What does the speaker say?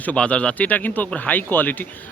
বাজার যাচ্ছে। এটা কিন্তু হাই কোয়ালিটি।